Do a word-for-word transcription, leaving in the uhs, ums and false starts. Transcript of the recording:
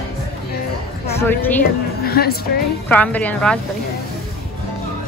Fruity. Raspberry. Cranberry and raspberry.